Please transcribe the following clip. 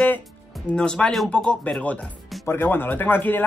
Nos vale un poco Vergotaz. Porque bueno, lo tengo aquí delante.